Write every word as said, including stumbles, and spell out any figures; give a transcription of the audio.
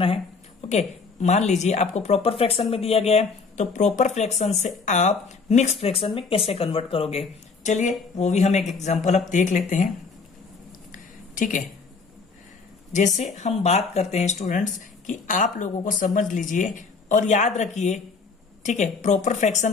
है। ओके, मान लीजिए आपको प्रॉपर फ्रैक्शन में दिया गया है तो प्रॉपर फ्रैक्शन से आप मिक्स फ्रैक्शन में कैसे कन्वर्ट करोगे, चलिए वो भी हम एक एग्जांपल अब देख लेते हैं। ठीक है, जैसे हम बात करते हैं स्टूडेंट्स कि आप लोगों को समझ लीजिए और याद रखिए, ठीक है, प्रॉपर फ्रैक्शन।